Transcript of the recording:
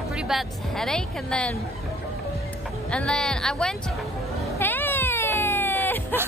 Pretty bad headache, and then I went to, hey!